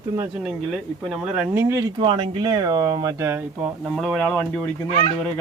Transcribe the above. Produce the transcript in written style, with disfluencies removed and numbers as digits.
എന്ന് വെച്ചിട്ടുണ്ടെങ്കിൽ ഇപ്പോൾ നമ്മൾ റണ്ണിങ്ങിൽ ഇരിക്കുവാണെങ്കിൽ മറ്റേ ഇപ്പോൾ നമ്മൾ ഒരാൾ വണ്ടി ഓടിക്കുന്നു, രണ്ടുപേരെ.